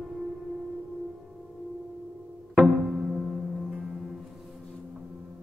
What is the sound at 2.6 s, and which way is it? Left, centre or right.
Music, centre.